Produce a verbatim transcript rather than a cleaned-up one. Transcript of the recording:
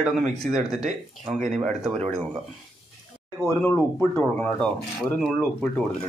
ഒന്ന് മിക്സ് ചെയ്തെടുത്തിട്ട് നമുക്ക് ഇനി അടുത്ത പരിപാടി നോക്കാം. ഒരു നുള്ളു ഉപ്പിട്ട് കൊടുക്കണം കേട്ടോ. ഒരു നുള്ളു ഉപ്പിട്ട് കൊടുത്തിട്ടുണ്ട്.